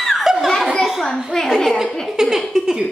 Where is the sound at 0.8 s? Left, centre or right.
Centre.